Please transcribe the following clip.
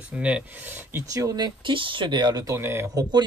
ですね、一応ね、ティッシュでやるとね、ホコリ。